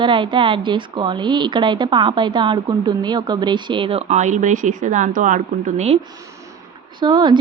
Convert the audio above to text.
అయితే యాడ్ చేసుకోవాలి. ఇక్కడైతే పాప అయితే ఆడుకుంటుంది. ఒక బ్రష్ ఏదో ఆయిల్ బ్రష్ ఇస్తే దాంతో ఆడుకుంటుంది. సో.